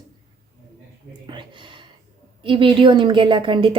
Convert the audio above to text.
ಈ ವಿಡಿಯೋ ನಿಮಗೆಲ್ಲ ಖಂಡಿತ.